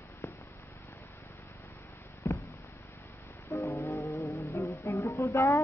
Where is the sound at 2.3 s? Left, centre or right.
Left.